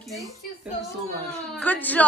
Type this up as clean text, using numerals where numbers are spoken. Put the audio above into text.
Thank you so much. Good job.